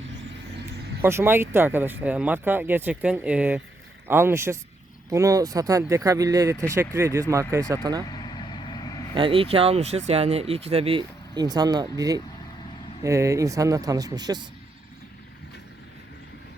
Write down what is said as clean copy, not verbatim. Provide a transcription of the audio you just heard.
Hoşuma gitti arkadaşlar. Yani marka gerçekten almışız. Bunu satan Dekabirliğe de teşekkür ediyoruz markayı satana. Yani iyi ki almışız. Yani iyi ki de bir insanla tanışmışız.